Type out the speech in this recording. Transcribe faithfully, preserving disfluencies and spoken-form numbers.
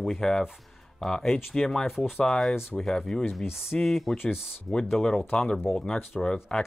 We have Uh, H D M I full size, we have U S B C, which is with the little Thunderbolt next to it.